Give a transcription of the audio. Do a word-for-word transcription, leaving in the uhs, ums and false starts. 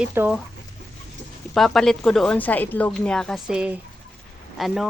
Ito, ipapalit ko doon sa itlog niya kasi ano,